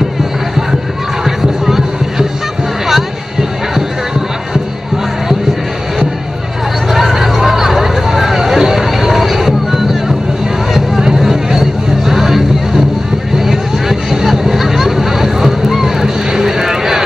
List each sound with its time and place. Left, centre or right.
1.2 s music: centre
6.9 s a sound: centre
7.4 s hubbub: centre
10.7 s music: centre
13.4 s vehicle: centre
14.2 s boat: centre
16.3 s vehicle: centre